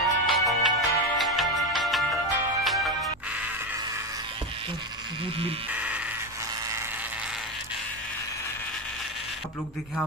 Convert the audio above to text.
बहुत मेरी आप लोग देखें।